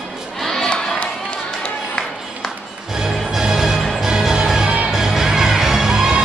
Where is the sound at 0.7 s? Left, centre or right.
Left.